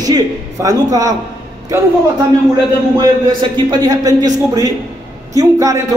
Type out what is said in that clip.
Faz no carro. Porque eu não vou botar minha mulher dentro de um banheiro desse aqui para de repente descobrir que um cara entrou.